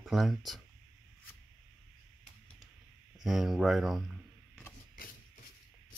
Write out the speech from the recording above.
Plant and Rhydon.